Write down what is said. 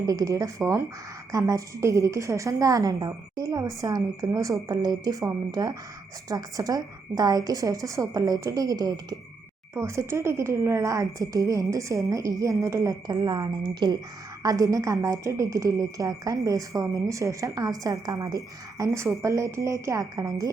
ഡിഗ്രിയുടെ form comparative ഡിഗ്രിക്ക് ശേഷം ദാൻ ഉണ്ടാവും. ഇതിൽ അവസാനിക്കുന്ന സൂപ്പർലേറ്റീവ് ഫോമിന്റെ സ്ട്രക്ചർ ദായ്ക്ക് ശേഷം സൂപ്പർലേറ്റീവ് ഡിഗ്രി ആയിരിക്കും. പോസിറ്റീവ് ഡിഗ്രിയിലുള്ള അഡ്ജക്റ്റീവ് എൻഡ് ചെയ്യുന്ന ഇ എന്നൊരു ലെറ്ററിലാണെങ്കിൽ അതിനെ കമ്പാരിറ്റീവ് ഡിഗ്രിയിലേക്ക് ആക്കാൻ ബേസ് ഫോമിന് ശേഷം ആർ ചേർത്താൽ മതി. അതിനെ സൂപ്പർലേറ്റീവിലേക്ക് ആക്കണമെങ്കിൽ.